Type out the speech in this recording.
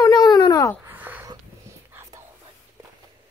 No, no, no, no. I have to hold it.